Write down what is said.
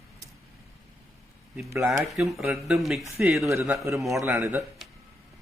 ഈ ബ്ലാക്കും റെഡും മിക്സ് ചെയ്ത് വരുന്ന ഒരു മോഡലാണിത്.